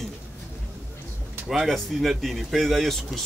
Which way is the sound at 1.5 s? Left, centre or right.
Centre.